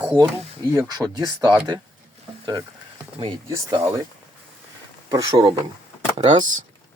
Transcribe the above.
Ходу, і якщо дістати, так, ми її дістали. Тепер що робимо? Раз.